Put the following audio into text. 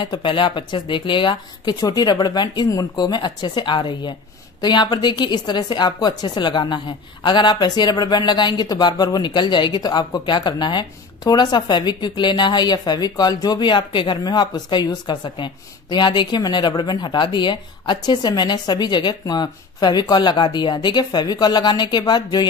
तो पहले आप अच्छे से देख लीजिएगा कि छोटी रबड़ बैंड इन मुंडकों में अच्छे से आ रही है। तो यहाँ पर देखिए इस तरह से आपको अच्छे से लगाना है। अगर आप ऐसे रबड़ बैंड लगाएंगे तो बार बार वो निकल जाएगी। तो आपको क्या करना है, थोड़ा सा फेविक्विक लेना है या फेविकॉल, जो भी आपके घर में हो आप उसका यूज कर सकें। तो यहाँ देखिए मैंने रबड़ बैंड हटा दी है, अच्छे से मैंने सभी जगह फेविकॉल लगा दिया है। देखिए फेविकॉल लगाने के बाद जो